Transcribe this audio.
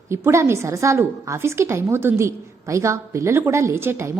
ఇప్పుడా మీ సరసాలు? ఆఫీస్కి టైం అవుతుంది. పైగా పిల్లలు కూడా లేచే టైం.